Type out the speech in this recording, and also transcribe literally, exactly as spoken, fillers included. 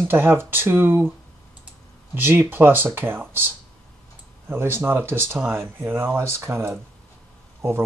To have two G plus accounts. At least not at this time. You know, that's kind of over.